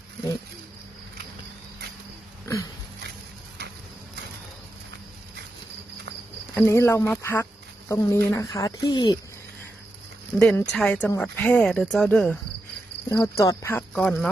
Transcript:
นี่ อันนี้เรามาพักตรงนี้นะคะ ที่เด่นชัยจังหวัดแพร่เด้อเจ้าเด้อ เราจอดพักก่อนเนาะ